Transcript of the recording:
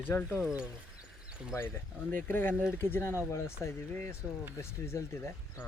Result ತುಂಬ ಇದೆ. ಒಂದು ಎಕರೆಗೆ 12 ಕೆಜಿನ ನಾವು ಬಳಸ್ತಾ ಇದ್ದೀವಿ. So best result ಇದೆ.